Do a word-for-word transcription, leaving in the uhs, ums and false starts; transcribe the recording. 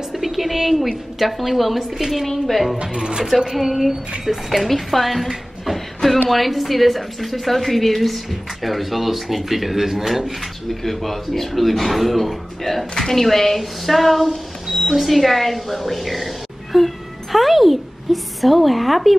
The beginning. We definitely will miss the beginning, but mm-hmm. it's okay because it's gonna be fun. We've been wanting to see this ever since we saw the previews. Yeah, we saw a little sneak peek at Disneyland. It's really good. Wow, it's yeah. really blue. Yeah. Anyway, so we'll see you guys a little later. Huh. Hi! He's so happy.